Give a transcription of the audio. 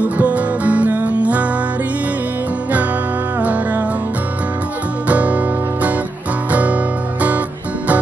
Lubog ng haring araw.